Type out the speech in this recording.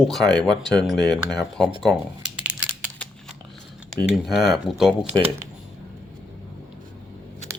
ไข่วัดเชิงเลนนะครับ พร้อมกล่อง ปี15ปูโต๊ะปลุกเสก